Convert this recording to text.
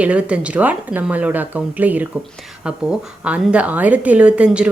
75 ரூபா நம்மளோட அக்கௌண்ட்டில் இருக்கும். அப்போது அந்த 1075.